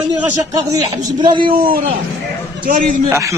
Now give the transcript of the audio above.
Nniɣ-ac aqa di lḥebs bla di wura.